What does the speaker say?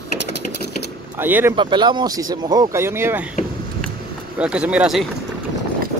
Ayer empapelamos y se mojó, cayó nieve. Pero es que se mira así.